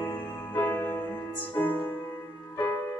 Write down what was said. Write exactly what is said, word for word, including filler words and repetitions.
(no speech)